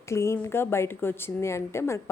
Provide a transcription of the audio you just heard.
క్లీన్గా బయటకు వచ్చింది అంటే మనకు.